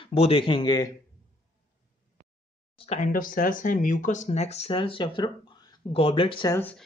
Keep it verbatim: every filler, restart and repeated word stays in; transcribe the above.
वो देखेंगे। Kind of sales हैं म्यूकस नेक सेल्स या फिर गॉबलेट सेल्स।